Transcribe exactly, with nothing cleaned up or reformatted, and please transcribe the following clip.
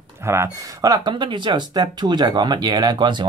係嘛？好啦，咁跟住之後 step two 就係講乜嘢咧？嗰陣時我。